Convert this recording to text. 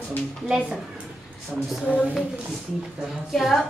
ले सकते। क्या?